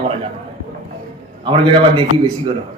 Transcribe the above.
আমরা জানা, আমরা যেন আবার নেকি বেশি করে হবে।